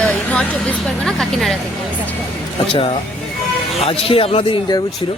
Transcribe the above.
North 24 Pargana Kakinara থেকে। আচ্ছা, আজকে আপনাদের ইন্টারভিউ ছিল।